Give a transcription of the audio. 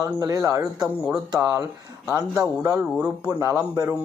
பாகங்களில் அழுத்தம் கொடுத்தால் அந்த உடல் உறுப்பு நலம் பெறும்.